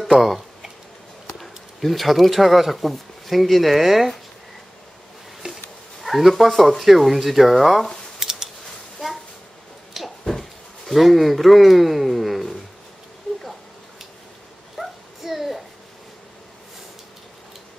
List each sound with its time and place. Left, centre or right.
0.0 s tick-tock: centre
1.2 s speech: centre
5.4 s speech: centre
8.2 s scissors: centre
9.9 s a sound: centre
10.9 s speech: centre
14.8 s a sound: centre